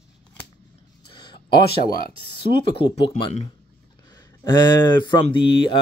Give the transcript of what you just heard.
Oshawott, super cool Pokemon. From the